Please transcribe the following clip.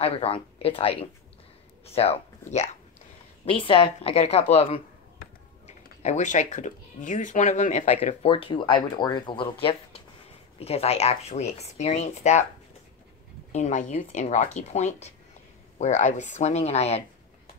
I was wrong. It's hiding. So, yeah. Lisa, I got a couple of them. I wish I could use one of them. If I could afford to, I would order the little gift because I actually experienced that in my youth in Rocky Point, where I was swimming and I had